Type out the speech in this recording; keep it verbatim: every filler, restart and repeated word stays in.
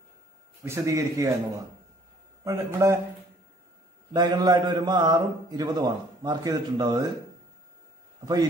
വിശദീകരിക്കുക എന്നുള്ളതാണ്. അപ്പോൾ ഇവിടെ ഡയഗണലായിട്ട് വരുമ്പോൾ ആറും ഇരുപതുമാണ് മാർക്ക് ചെയ്തിട്ടുണ്ടാവുന്നത്. അപ്പോൾ.